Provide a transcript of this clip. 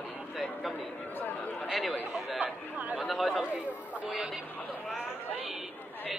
即係今年。Anyways，玩得開心啲。會有啲唔同啦，所以。